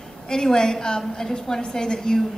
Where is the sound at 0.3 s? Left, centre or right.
Left.